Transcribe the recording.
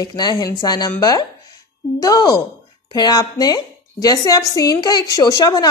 लिखना है हिंसा नंबर 2। फिर आपने जैसे आप सीन का एक शोशा बना।